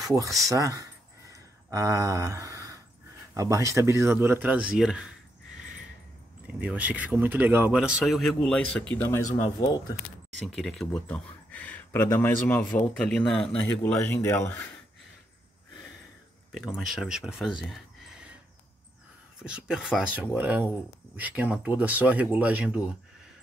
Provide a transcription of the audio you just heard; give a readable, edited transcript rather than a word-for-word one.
Forçar a barra estabilizadora traseira. Entendeu? Achei que ficou muito legal. Agora é só eu regular isso aqui, dar mais uma volta. Sem querer aqui o botão. Para dar mais uma volta ali na regulagem dela. Vou pegar umas chaves para fazer. Foi super fácil. Agora o esquema todo é só a regulagem do